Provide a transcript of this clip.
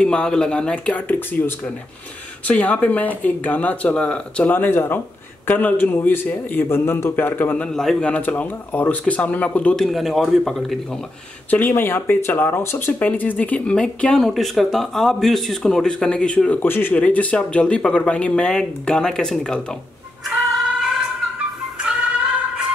दिमाग लगाना है, क्या ट्रिक्स यूज़ करने हैं। सो यहाँ पे मैं एक गाना चलाने जा रहा हूँ, करण अर्जुन मूवी से है ये बंधन तो प्यार का बंधन, लाइव गाना चलाऊंगा और उसके सामने मैं आपको 2-3 गाने और भी पकड़ के दिखाऊंगा। चलिए मैं यहाँ पे चला रहा हूँ। सबसे पहली चीज़ देखिए मैं क्या नोटिस करता हूँ, आप भी उस चीज़ को नोटिस करने की कोशिश करिए जिससे आप जल्दी पकड़ पाएंगे मैं गाना कैसे निकालता हूँ।